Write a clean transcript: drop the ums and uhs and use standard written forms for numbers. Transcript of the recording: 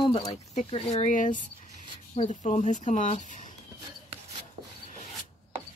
But like thicker areas where the foam has come off.